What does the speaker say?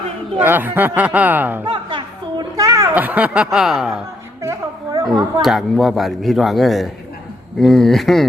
หนึ่งตัว นอกจาก 09 เตะของกูแล้ว จังว่าบาดพี่น้องเอ้ย